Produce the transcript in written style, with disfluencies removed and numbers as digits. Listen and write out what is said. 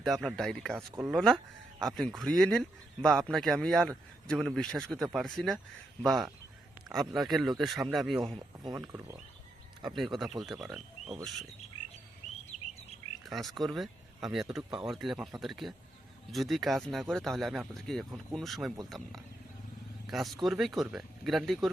আপনার ডায়েরি কাজ করলো না, আপনি ঘুরিয়ে নিন, বা আপনাকে আমি আর জীবনে বিশ্বাস করতে পারছি না, বা আপনাকে লোকের সামনে আমি অপমান করব, আপনি এই কথা বলতে পারেন। অবশ্যই কাজ করবে, আমি এতটুকু পাওয়ার দিলাম আপনাদেরকে। যদি কাজ না করে তাহলে আমি আপনাদেরকে এখন কোনো সময় বলতাম না। কাজ করবেই করবে, গ্যারান্টি করবে।